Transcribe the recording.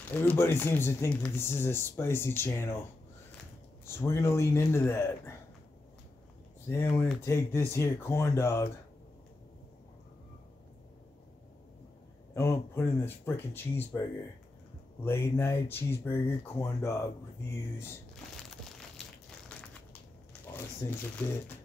Everybody seems to think that this is a spicy channel, so we're gonna lean into that. So then I'm gonna take this here corn dog and I'm gonna put in this freaking cheeseburger. Late night cheeseburger corn dog reviews. Oh, this thing's a bit.